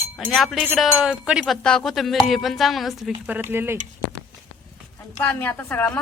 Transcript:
आणि आपल्या इकडं कढीपत्ता, कोथिंबीर हे पण चांगलं मस्तपैकी परतलेलं आहे. आणि पहा, मी आता सगळा.